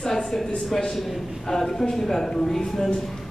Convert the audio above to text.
Sidestep this question, the question about bereavement.